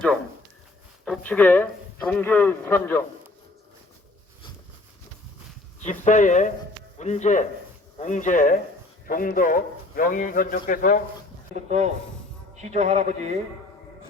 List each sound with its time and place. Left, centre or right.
1.0 s a man's voice: centre
5.8 s a man's voice: left
11.5 s speech: right